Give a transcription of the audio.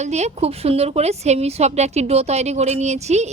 দিয়ে খুব সুন্দর করে সেমি সফট একটি ডো তৈরি করে নিয়েছি।